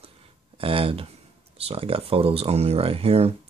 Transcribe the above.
Add. So I got photos only right here.